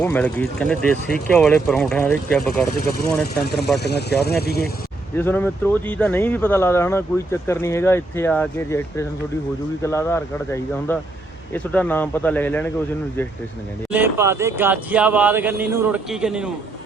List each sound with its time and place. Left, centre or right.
0.0 s speech: centre
3.8 s speech: left
5.1 s speech: centre
13.9 s speech: centre